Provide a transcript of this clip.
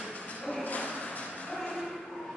Okay. Okay.